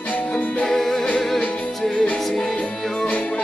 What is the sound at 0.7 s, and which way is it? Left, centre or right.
Music, centre.